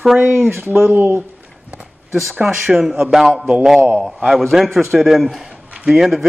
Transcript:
Strange little discussion about the law. I was interested in the individual.